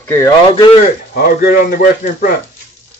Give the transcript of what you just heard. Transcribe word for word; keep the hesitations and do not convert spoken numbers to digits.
Okay, all good. All good on the Western Front.